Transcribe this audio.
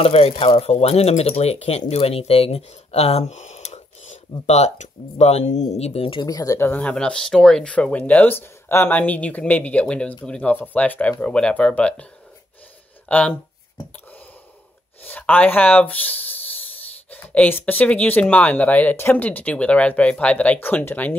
A very powerful one, and admittedly it can't do anything but run Ubuntu because it doesn't have enough storage for Windows. I mean, you could maybe get Windows booting off a flash drive or whatever, but I have a specific use in mind that I attempted to do with a Raspberry Pi that I couldn't, and I